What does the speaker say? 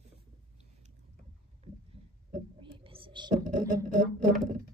Reposition.